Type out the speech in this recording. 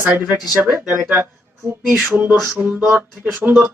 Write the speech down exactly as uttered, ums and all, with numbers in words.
Side effect হিসেবে। দেন এটা খুবই সুন্দর, সুন্দর থেকে সুন্দর।